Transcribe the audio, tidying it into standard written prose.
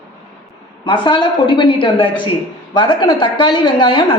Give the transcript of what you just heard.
மசாலா பொடி பண்ணிட்டு வந்தாச்சு. வதக்கின தக்காளி வெங்காயம்.